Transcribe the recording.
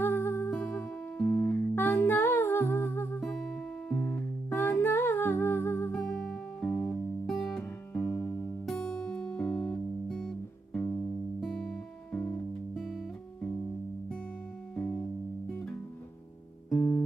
Oh no, oh no.